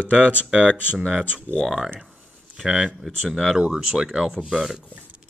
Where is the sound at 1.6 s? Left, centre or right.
Centre.